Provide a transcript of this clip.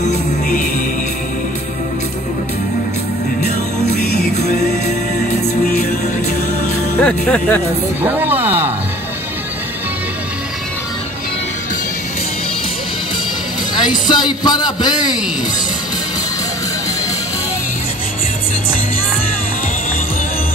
Vamos lá! É isso aí, parabéns!